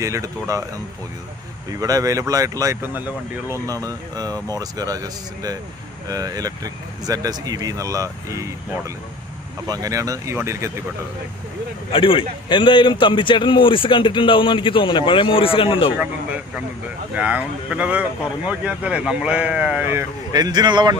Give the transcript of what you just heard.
എടുത്തുകൂടാ എന്ന് തോന്നിയത്. ഇവിടെ അവൈലബിൾ ആയിട്ടുള്ള ഏറ്റവും നല്ല വണ്ടികളിലൊന്നാണ് മോറിസ് ഗരാജസിന്റെ electric ZS EV എന്നുള്ള ഈ മോഡൽ. അപ്പോൾ അങ്ങനെയാണ് ഈ വണ്ടിയിലേക്ക് എത്തിപ്പെട്ടത്. അടിപൊളി. എന്തായാലും തമ്പിച്ചേട്ടൻ മോറിസ് കണ്ടിട്ടുണ്ടാവും എനിക്ക് തോന്നണേ. പഴയ മോറിസ് കണ്ടിട്ടുണ്ടാവും. കണ്ടിട്ടുണ്ട്. ഞാൻ പിന്നെ അത് തുറന്നു നോക്കിയാ വെച്ചാലേ നമ്മള് എഞ്ചിനുള്ള വണ്ടി.